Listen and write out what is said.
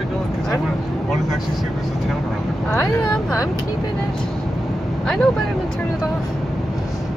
Going because I want to actually see if there's a town around the corner. I am. I'm keeping it. I know better than turn it off.